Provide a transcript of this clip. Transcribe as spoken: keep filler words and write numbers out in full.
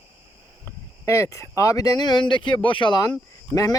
Evet, abidenin önündeki boş alan Mehmet